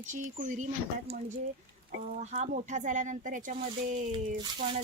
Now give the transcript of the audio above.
ची कुयरी म्हणतात, म्हणजे हा मोठा झाल्यानंतर याच्यामध्ये फणस.